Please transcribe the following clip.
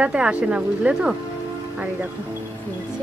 আসে না, বুঝলে তো। আর এই দেখো।